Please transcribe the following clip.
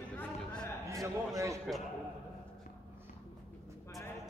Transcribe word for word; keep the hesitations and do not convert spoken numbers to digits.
Переломное очко.